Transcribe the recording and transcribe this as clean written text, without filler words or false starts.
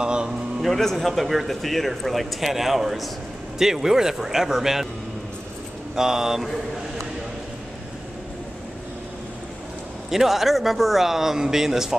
You know, it doesn't help that we were at the theater for like 10 hours. Dude, we were there forever, man. You know, I don't remember being this far.